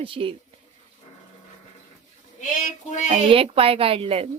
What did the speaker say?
आणि एक पाय काढले.